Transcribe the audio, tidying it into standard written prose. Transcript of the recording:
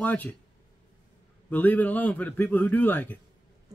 Watch it. But leave it alone for the people who do like it.